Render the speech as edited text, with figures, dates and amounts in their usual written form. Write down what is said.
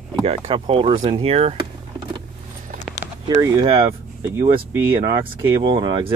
You got cup holders in here. Here you have a USB, an aux cable, and an auxiliary.